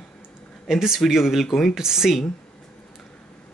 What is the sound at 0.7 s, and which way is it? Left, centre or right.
Speech, centre.